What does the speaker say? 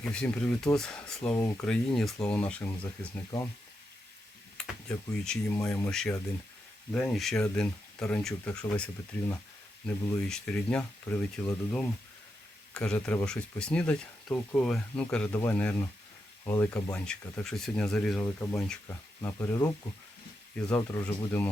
І всім привітос, слава Україні, слава нашим захисникам. Дякуючи їм, маємо ще один день і ще один таранчук. Так що Леся Петрівна, не було її 4 дня, прилетіла додому. Каже, треба щось поснідати толкове. Ну, каже, давай, мабуть, вали кабанчика. Так що сьогодні зарізали кабанчика на переробку і завтра вже будемо.